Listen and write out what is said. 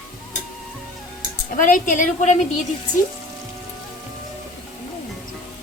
এবার এই তেলের উপরে আমি দিয়ে দিচ্ছি।